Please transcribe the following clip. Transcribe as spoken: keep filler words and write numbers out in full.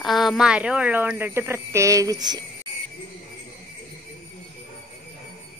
മരം ഉള്ളതുകൊണ്ടിട്ട് പ്രത്യേകിച്ച്.